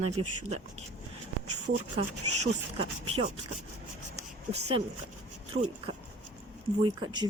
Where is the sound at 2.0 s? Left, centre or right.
Right.